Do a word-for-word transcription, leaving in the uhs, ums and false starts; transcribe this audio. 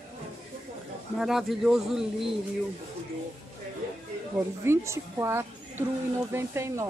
Maravilhoso lírio por vinte e quatro reais e noventa e nove.